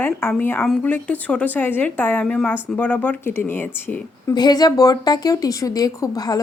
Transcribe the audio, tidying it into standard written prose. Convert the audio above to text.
আমি আমগুলো একটু ছোট সাইজের, তাই আমি মাছ বরাবর কেটে নিয়েছি। ভেজা বোর্ডটাকেও টিস্যু দিয়ে খুব ভালো।